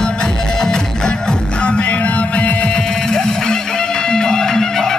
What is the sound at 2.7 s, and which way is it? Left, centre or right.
Music, centre.